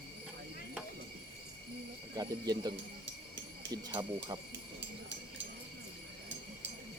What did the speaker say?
อากาศเย็นๆต้อง กินชาบูครับ